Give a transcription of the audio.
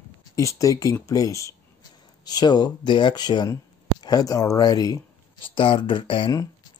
is taking place. So the action had already started and.